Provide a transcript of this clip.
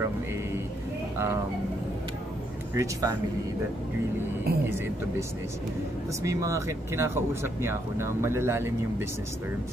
From a rich family that really is into business. Tapos may mga kinakausap niya ako na malalalim yung business terms.